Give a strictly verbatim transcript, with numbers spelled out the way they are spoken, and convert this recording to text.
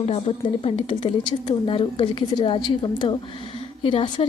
రాబోతుందని పండితులు తెలియజేస్తూ ఉన్నారు. గజకేసరి రాజయోగంతో ఈ రాశి.